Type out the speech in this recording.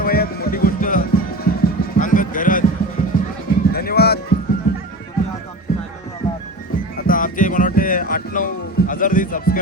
वयात मोठी गोष्ट अंगद घरात. धन्यवाद, तुम्ही आज आमच्या चॅनलवर आलात. आता आमचे मला वाटते 8-9 हजार सबस्क्राईब.